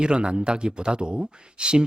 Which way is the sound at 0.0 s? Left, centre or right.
Right.